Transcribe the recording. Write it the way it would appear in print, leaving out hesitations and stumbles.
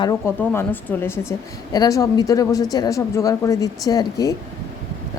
আরও কত মানুষ চলে এসেছে। এরা সব ভিতরে বসেছে, এরা সব জোগাড় করে দিচ্ছে আর কি।